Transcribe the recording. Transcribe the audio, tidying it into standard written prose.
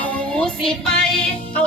สิไป